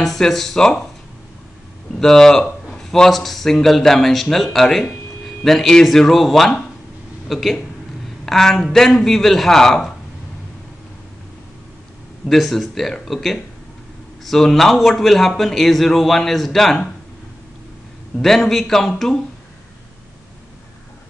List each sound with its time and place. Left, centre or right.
0.0 s a man's voice: centre
2.0 s a man's voice: centre
12.3 s a man's voice: centre
18.2 s a man's voice: centre